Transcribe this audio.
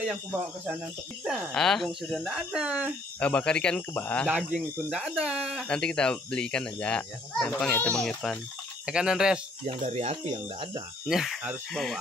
Yang kubawa ke sana untuk kita. Hah? Daging sudah tidak ada. Bakar ikan ke bah. Daging pun tidak ada. Nanti kita beli ikan aja. Ya. Gampang itu Bang Irfan. Ya kan, Andres? Yang dari aku yang tidak ada. Ya. Harus bawa.